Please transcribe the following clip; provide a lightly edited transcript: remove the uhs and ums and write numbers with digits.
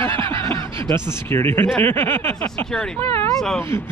That's the security right there. That's the security. So.